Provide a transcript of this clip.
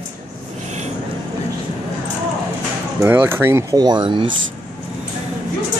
Vanilla cream horns.